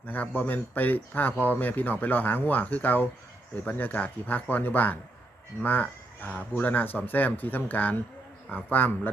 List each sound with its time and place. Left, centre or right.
0.1 s a man's voice: left